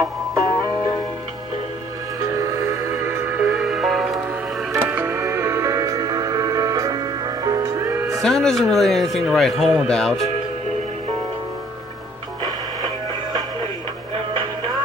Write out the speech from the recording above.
Sound isn't really anything to write home about.